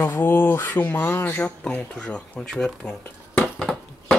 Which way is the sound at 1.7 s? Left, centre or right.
Centre.